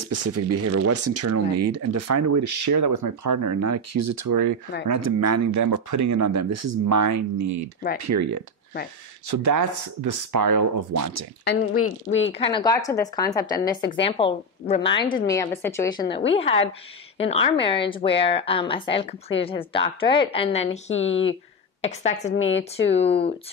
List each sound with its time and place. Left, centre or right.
0.0 s speech: right
11.4 s speech: left
12.4 s a woman's voice: centre
21.0 s speech: left
21.8 s a woman's voice: centre
22.3 s speech: left
22.8 s a woman's voice: centre